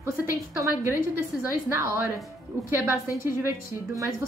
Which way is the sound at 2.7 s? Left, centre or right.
Right.